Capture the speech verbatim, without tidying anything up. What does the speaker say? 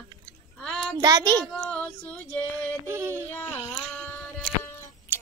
दादी। लगो सुजे नियारा।